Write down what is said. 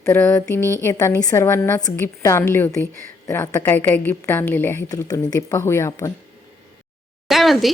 तर तिने येताना सर्वांनाच गिफ्ट आणले होते. तर आता काय काय गिफ्ट आणलेले आहेत ऋतूनी ते पाहूया आपण. काय म्हणती?